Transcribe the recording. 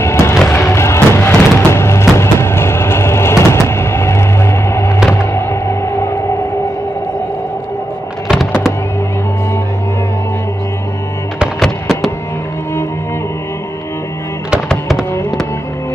(no speech)